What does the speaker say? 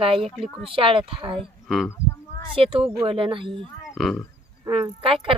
काय एक लेकरू शाळेत हाय, शेत उगवलं नाही. काय.